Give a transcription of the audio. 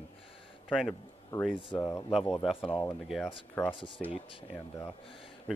Trying to raise the level of ethanol in the gas across the state, and we've